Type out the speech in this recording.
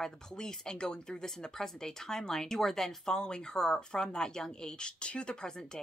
By the police and going through this in the present day timeline, you are then following her from that young age to the present day.